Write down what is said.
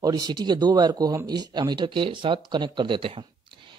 और इस सीटी के दो वायर को हम इस एमीटर के साथ कनेक्ट कर देते हैं।